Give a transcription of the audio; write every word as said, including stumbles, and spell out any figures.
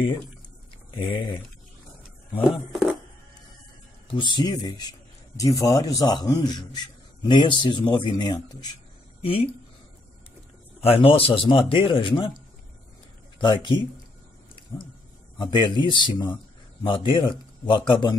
É, não é? Possíveis de vários arranjos nesses movimentos. E as nossas madeiras, né? Tá aqui, né? A belíssima madeira, o acabamento.